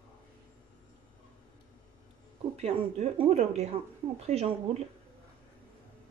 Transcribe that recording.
Couper en deux ونروليها. Après j'enroule.